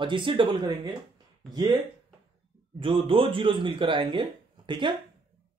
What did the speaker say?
और जैसे डबल करेंगे ये जो दो जीरोज मिलकर आएंगे, ठीक है,